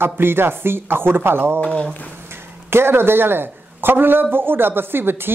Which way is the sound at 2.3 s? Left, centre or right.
Right.